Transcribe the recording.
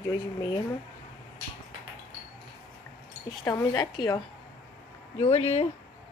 De hoje mesmo. Estamos aqui, ó. Julie.